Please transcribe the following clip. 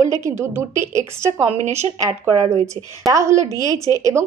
কিন্তু দুটি extra combination add করা রয়েছে, তা হলো DHA এবং